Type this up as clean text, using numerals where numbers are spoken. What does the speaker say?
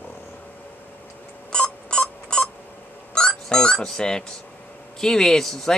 Same for 6. Kiwi is